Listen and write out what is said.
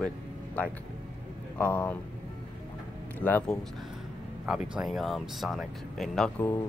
With like levels. I'll be playing Sonic and Knuckles.